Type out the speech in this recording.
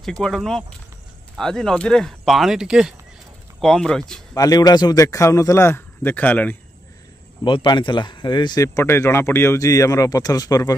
କିଛି କୁଆଡ଼ୁ ନୁହଁ, ଆଜି ନଦୀରେ ପାଣି ଟିକେ କମ୍ ରହିଛି। ବାଲିଗୁଡ଼ା ସବୁ ଦେଖାଉନଥିଲା, ଦେଖା ହେଲାଣି। ବହୁତ ପାଣି ଥିଲା। ଏ ସେପଟେ ଜଣା ପଡ଼ିଯାଉଛି ଆମର ପଥର ସ୍ପର।